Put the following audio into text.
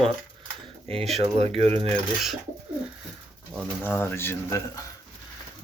Ama inşallah görünüyordur. Onun haricinde.